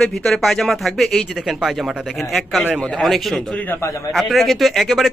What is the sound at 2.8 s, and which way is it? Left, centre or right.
Speech, left.